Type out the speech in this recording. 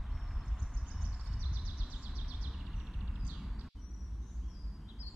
(no speech)